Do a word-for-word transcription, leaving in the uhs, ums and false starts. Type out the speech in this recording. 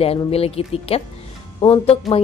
Dan memiliki tiket untuk.